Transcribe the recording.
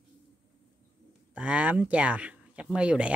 Tám chà, chắc mới vô đẻ.